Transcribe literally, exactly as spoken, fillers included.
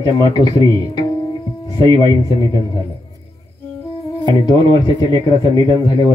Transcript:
मातोश्री सईबाईंचं निधन झालं आणि दोन वर्षाच्या लेकराचं निधन झाल्यावर.